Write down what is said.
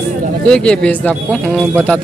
ठीक है, भेज आपको बताते।